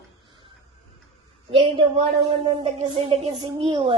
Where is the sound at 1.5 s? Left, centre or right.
Centre.